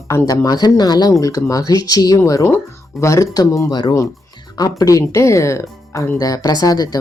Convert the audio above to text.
அந்த மகனால் உங்களுக்கு மகிழ்ச்சியும் வரும், வருத்தமும் வரும் அப்படின்ட்டு அந்த பிரசாதத்தை.